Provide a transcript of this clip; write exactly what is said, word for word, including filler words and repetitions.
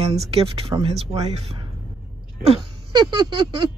Gift from his wife. Yeah.